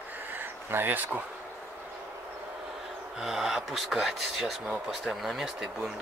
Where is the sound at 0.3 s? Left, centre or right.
Right.